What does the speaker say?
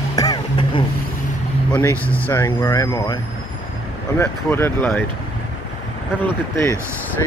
My niece is saying, where am I? I'm at Port Adelaide. Have a look at this.